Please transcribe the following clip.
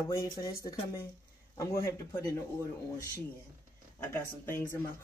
I waited for this to come in. I'm going to have to put in an order on Shein. I got some things in my